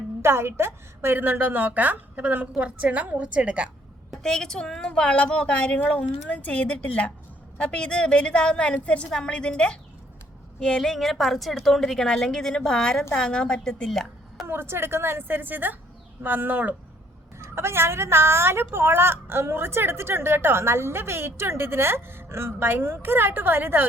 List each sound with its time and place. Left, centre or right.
0.2 s a woman's voice: right; by 3.7 s centre
4.2 s a woman's voice: centre
14.4 s a woman's voice: right
17.5 s a woman's voice: right